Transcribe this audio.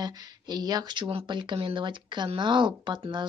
Я хочу вам порекомендовать канал под названием.